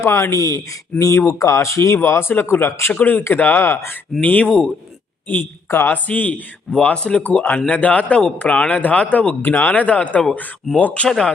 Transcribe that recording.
పాణి, నీవు కాశీవాసులకు రక్షకుడివి కదా. నీవు ఈ కాశీ వాసులకు అన్నదాతవు, ప్రాణదాతవు, జ్ఞానదాతవు, మోక్షదాతవు.